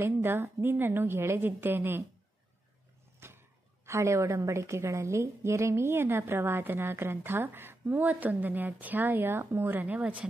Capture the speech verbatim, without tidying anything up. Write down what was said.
ನಿನ್ನನ್ನು ಎಳೆದಿದ್ದೇನೆ. ಹಳೆ ಒಡಂಬಡಿಕೆಗಳಲ್ಲಿ ಯೆರೆಮೀಯನ ಪ್ರವಾದನಾ ಗ್ರಂಥ ಮೂವತ್ತೊಂದನೇ ಅಧ್ಯಾಯ ಮೂರನೇ ವಚನ.